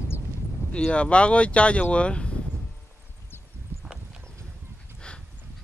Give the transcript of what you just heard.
Ya, ba go charge wär.